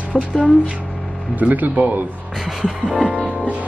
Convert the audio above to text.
Put them. The little balls.